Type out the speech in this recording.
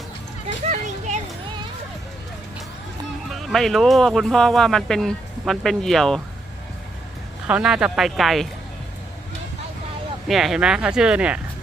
ก็สลิงแค่นี้ ไม่รู้ว่าคุณพ่อว่ามันเป็นเหยี่ยว เขาน่าจะไปไกล ไม่ไปไกลหรอก เนี่ยเห็นไหมเขาชื่อเนี่ย